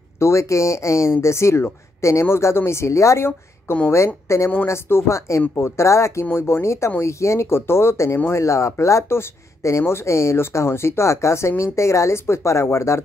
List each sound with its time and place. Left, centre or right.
0.2 s speech: left